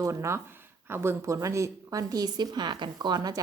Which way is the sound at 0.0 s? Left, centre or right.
Right.